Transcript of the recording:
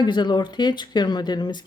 Güzel ortaya çıkıyor modelimiz.